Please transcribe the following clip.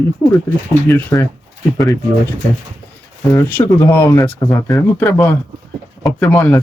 І кури трішки більше, і перепілочки. Що тут головне сказати? Ну, треба оптимальна.